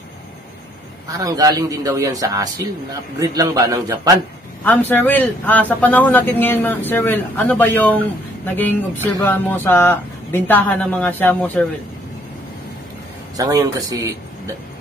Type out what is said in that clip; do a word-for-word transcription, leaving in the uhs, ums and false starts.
Parang galing din daw yan sa Asil. Na-upgrade lang ba ng Japan? Um, Sir Will, ah, sa panahon natin ngayon, ma- Sir Will, ano ba yung naging obserba mo sa bintahan ng mga Shamo, Sir Will? Sa ngayon kasi, da-